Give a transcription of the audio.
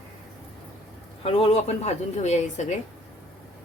हळूहळू आपण भाजून घेऊया हे सगळे.